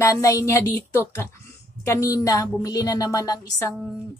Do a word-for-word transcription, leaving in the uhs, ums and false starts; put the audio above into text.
Nanay niya dito ka, kanina, bumili na naman ng isang.